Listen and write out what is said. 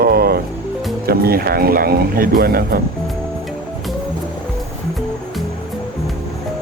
ก็ จะมีหางหลังให้ด้วยนะครับ